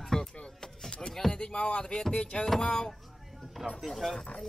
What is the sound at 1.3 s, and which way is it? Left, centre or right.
Speech, left.